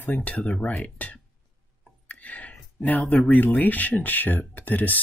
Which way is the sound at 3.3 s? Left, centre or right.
Left.